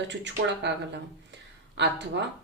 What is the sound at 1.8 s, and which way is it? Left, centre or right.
Speech, right.